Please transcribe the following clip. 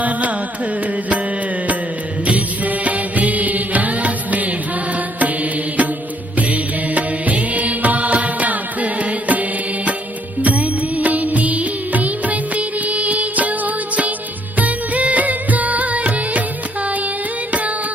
નાખજે. નિષદિન સ્નેહ કેરું તેલ એમાં નાખજે. મનને મંદિરે જોજે, અંધકાર થાય.